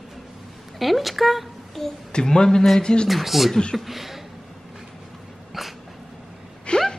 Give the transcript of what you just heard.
Эмичка? Ты в маминой одежде ходишь?